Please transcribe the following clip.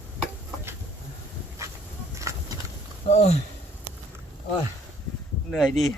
โอ้ย โอ้ย เหนื่อยดี